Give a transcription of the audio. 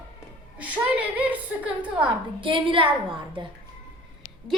Şöyle bir sıkıntı vardı. Gemiler vardı.